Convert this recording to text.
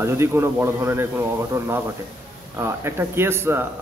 যদি কোনো বড় ধরনের কোনো অঘটন না ঘটে। একটা কেস।